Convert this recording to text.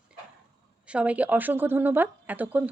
সবাইকে অসংখ্য ধন্যবাদ এতক্ষণ।